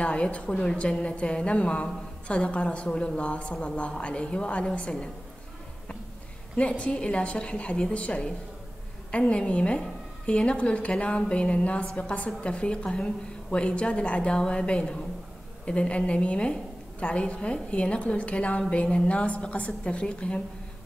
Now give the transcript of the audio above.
لا يدخل الجنة نمام. صدق رسول الله صلى الله عليه وآله وسلم. نأتي إلى شرح الحديث الشريف. النميمة هي نقل الكلام بين الناس بقصد تفريقهم وإيجاد العداوة بينهم. إذن النميمة تعريفها هي نقل الكلام بين الناس بقصد تفريقهم.